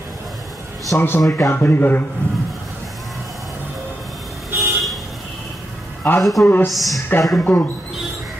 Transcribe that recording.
सँगसँगै काम पनि गऱ्यौँ। आजको यस कार्यक्रमको।